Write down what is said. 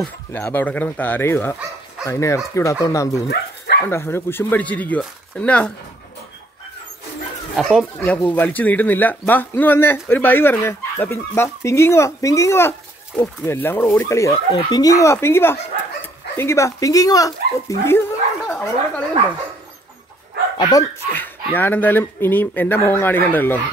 Lab അവിടെ കിടന്ന് കരയുക, അതിനെ ഇറക്കി വിടാത്തോണ്ടാന്ന് തോന്നുന്നു. കണ്ടോ, അവന് കുശും പഠിച്ചിരിക്കുക എന്നാ. അപ്പം ഞാൻ വലിച്ചു നീട്ടുന്നില്ല. ബാ ഇങ്ങ് വന്നേ, ഒരു ബൈ പറഞ്ഞേ. ബാ, ബാ പിങ്കിങ് വാ, പിങ്കിങ് വാ. ഓ ഇതെല്ലാം കൂടെ ഓടിക്കളിയാ. പിങ്കിങ് വാ, പിങ്കി വാ, പിങ്കി വാ, പിങ്കിങ് വാ. ഓ പിങ്കി അവരുടെ കളിയുണ്ടോ? അപ്പം ഞാനെന്തായാലും ഇനിയും എന്റെ മുഖം കാണിക്കണ്ടല്ലോ.